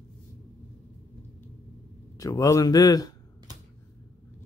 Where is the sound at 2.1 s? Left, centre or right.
Centre.